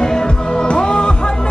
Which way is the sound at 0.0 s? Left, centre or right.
Left.